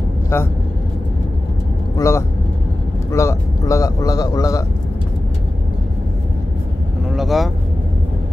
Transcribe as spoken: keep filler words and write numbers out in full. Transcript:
자, 올라가, 올라가, 올라가, 올라가, 올라가. 안 올라가?